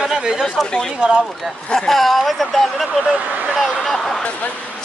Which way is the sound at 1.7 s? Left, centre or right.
Centre.